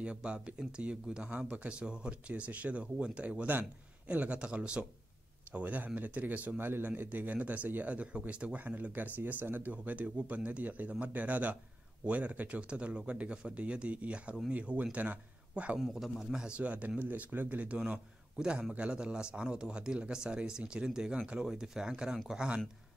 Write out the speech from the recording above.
Baabi'inta iyo guud ahaanba kasoo horjeesashada huwanta ay wadaan in laga takhaluso. Awoodaha militariga Somaliland ee deegaanadaas ayaa aada u xogeystay, waxaana la gaarsiiyey sanadii hubeed ee ugu badneyd iyo ciidamo dheeraada. Weerarka joogtada looga dhiga fadhiyadii iyo xarumihii huwantana waxaa u muuqda maalmaha soo aadan mid la iskula geli doono gudaha magaalada Laascanood, oo haddii laga saaray aysan jirin deegaan kale oo ay difaacan karaan kooxahan.